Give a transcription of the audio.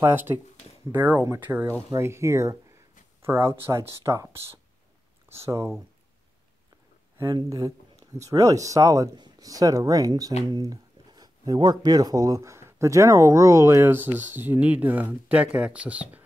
Plastic barrel material right here for outside stops. So, and it's really solid set of rings, and they work beautiful. The general rule is you need a deck axis.